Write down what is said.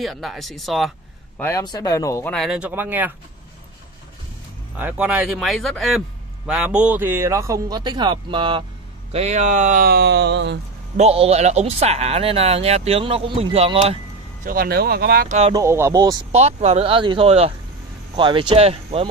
Hiện đại xịn sò. Và em sẽ để nổ con này lên cho các bác nghe. Đấy, con này thì máy rất êm và bô thì nó không có tích hợp mà cái độ gọi là ống xả nên là nghe tiếng nó cũng bình thường thôi. Chứ còn nếu mà các bác độ của bô Sport vào nữa thì thôi rồi, khỏi phải chê. Với.